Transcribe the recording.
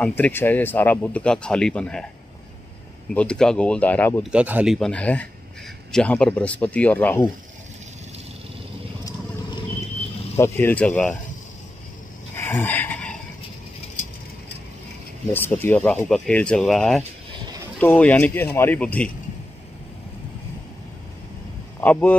अंतरिक्ष है, ये सारा बुध का खालीपन है। बुध का गोल दायरा बुध का खालीपन है, जहाँ पर बृहस्पति और राहु का खेल चल रहा है। बृहस्पति और राहु का खेल चल रहा है, तो यानी कि हमारी बुद्धि। अब